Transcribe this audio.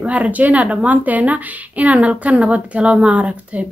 Waxaan rajeynaa dhammaanteena inaan nalka nabad galo, maaragtay.